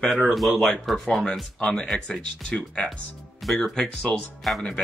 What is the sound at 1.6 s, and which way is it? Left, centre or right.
A man's voice, centre.